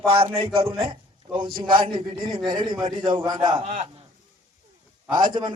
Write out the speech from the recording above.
પાર નહીં કરું ને તો હું સિંગારની પીઢીની મેલડી મટી જાઉં ગાંડા. આજ મને.